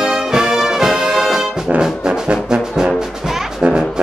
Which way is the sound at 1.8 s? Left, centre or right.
Centre.